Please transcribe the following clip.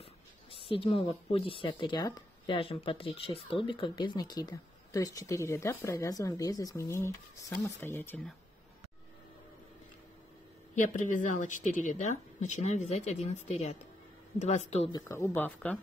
С 7 по 10 ряд вяжем по 36 столбиков без накида. То есть 4 ряда провязываем без изменений самостоятельно. Я провязала 4 ряда, начинаем вязать 11 ряд. 2 столбика убавка.